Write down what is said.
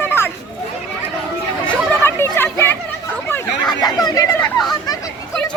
শুক্রবার teachers day.